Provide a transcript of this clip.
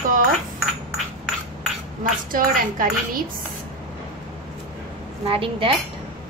Of mustard and curry leaves, I'm adding that.